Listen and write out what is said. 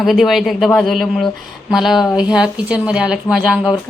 दिवाळीत एकदा भाजवल्यामुळं मला ह्या किचनमध्ये आला की माझ्या अंगावर.